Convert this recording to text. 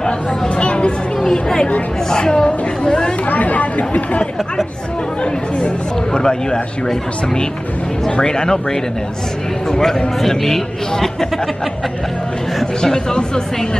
And this is gonna be like so good because I'm so hungry too. What about you, Ash? You ready for some meat? Braden, I know Braden is. For what? The meat? She was also saying that.